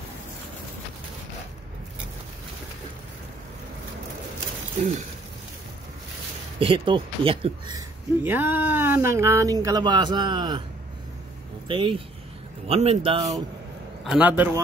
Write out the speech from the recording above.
Ito, yan. Yan ang aning kalabasa. Okay. One man down. Another one.